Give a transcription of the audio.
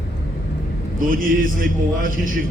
До однієї з найповажніших.